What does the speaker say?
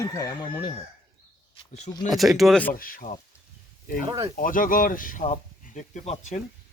খায় আমার মনে হয় শুকনো। আচ্ছা, একটু সাপ, এই অজগর সাপ দেখতে পাচ্ছেন।